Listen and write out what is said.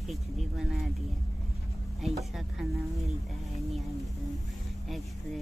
खिचड़ी बना दिया। ऐसा खाना मिलता है न्यानचंद एक्सप्रेस।